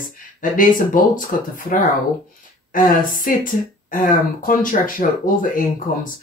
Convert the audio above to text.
Dat deze boogschutter vrouw zit contractual overeenkomst.